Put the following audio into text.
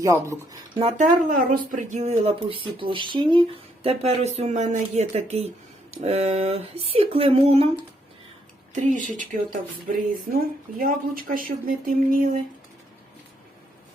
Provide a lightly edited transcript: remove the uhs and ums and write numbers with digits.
Яблук натерла, розподілила по всій площині. Тепер ось у мене є такий сік лимона. Трішечки отак збризну яблучка, щоб не темніли.